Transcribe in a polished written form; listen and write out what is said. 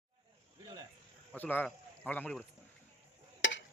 வசூலா? அவ்வளோதான், மூடி விடு.